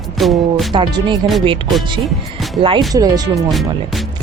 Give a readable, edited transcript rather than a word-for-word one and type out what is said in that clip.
তো তার জন্য এখানে ওয়েট করছি। লাইট চলে গেছিলো মোহন মলে।